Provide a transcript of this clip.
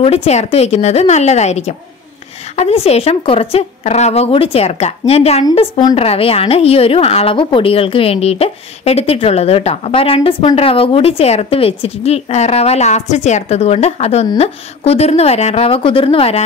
കൂടി ചേർത്ത് വെക്കുന്നത് നല്ലതായിരിക്കും. അതിനുശേഷം കുറച്ച് റവ കൂടി ചേർക്കുക. ഞാൻ 2 സ്പൂൺ റവയാണ് ഈ ഒരു അളവ് പൊടികൾക്ക് വേണ്ടിയിട്ട് എടുത്തിട്ടുള്ളത് കേട്ടോ. അപ്പോൾ 2 സ്പൂൺ റവ കൂടി ചേർത്ത് വെച്ചിട്ട് റവ ലാസ്റ്റ് ചേർത്തത് കൊണ്ട് അതൊന്ന് കുതിർന്ന് വരാൻ, റവ കുതിർന്ന് വരാൻ.